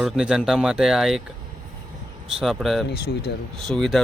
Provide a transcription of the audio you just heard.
ભરૂચની જનતા માટે આ એક આપણે ઘણી સુવિધારૂપ. સુવિધા.